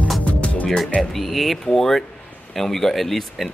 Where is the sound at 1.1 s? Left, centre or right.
Centre.